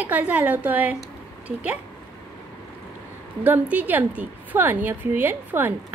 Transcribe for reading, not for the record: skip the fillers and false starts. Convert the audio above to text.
Cycle चालवतोय. ठीक आहे. गमती जमती, fun, FUN, fun.